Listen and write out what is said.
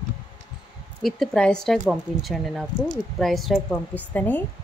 With price tag పంపించండి నాకు. With price tag పంపిస్తేనే.